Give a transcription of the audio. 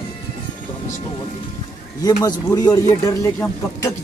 तो हम इसको वोट देंगे। ये मजबूरी और ये डर लेके हम कब तक।